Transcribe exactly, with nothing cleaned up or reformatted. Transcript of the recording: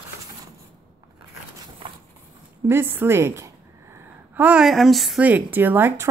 Miss Slick. Hi, I'm Slick. Do you like